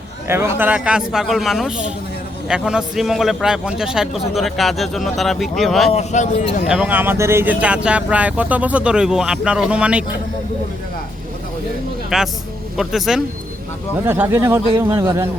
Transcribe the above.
এবং তারা কাজ পাগল মানুষ। এখনও শ্রীমঙ্গলে প্রায় 50-60 বছর ধরে কাজের জন্য তারা বিক্রি হয়। এবং আমাদের এই যে চাচা প্রায় কত বছর ধরে হইব আপনার অনুমানিক কাজ করতেছেন? স্বাধীন করতে মনে করেন।